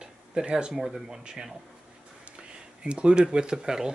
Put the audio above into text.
that has more than one channel. Included with the pedal